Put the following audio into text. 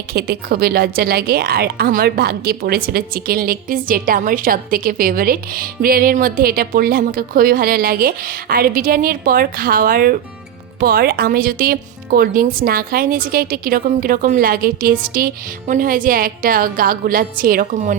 খেতে খুবই লজ্জা লাগে। আর আমার ভাগ্যে পড়েছিল chicken leg piece, যেটা আমার সব থেকে ফেভারিট। বিরিয়ানির মধ্যে এটা পড়লে আমাকে খুবই ভালো লাগে। আর বিরিয়ানির পর খাওয়ার পর আমি যদি কোল্ড ড্রিঙ্কস না খাই, নিজেকে একটা কীরকম কীরকম লাগে, টেস্টি মনে হয় যে একটা গা গুলাচ্ছে এরকম মনে।